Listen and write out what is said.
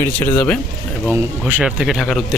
ছেড়ে যাবে এবং ঘোষেরহাট থেকে ঢাকার উদ্দেশ্যে।